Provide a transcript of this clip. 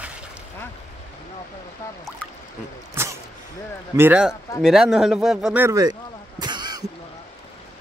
Mira, mira, no se lo puede poner, ve.